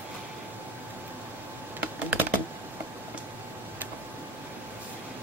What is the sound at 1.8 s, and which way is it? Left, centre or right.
Computer keyboard, right.